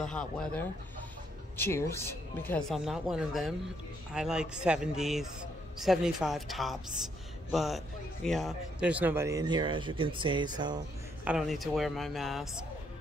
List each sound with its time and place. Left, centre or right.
0.0 s speech: centre
11.2 s speech: centre